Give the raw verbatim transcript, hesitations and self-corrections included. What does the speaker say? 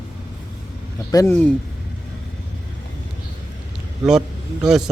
ก็เป็น รถโดย